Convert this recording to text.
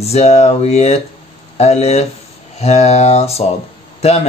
زاوية ألف ها صاد. تمام.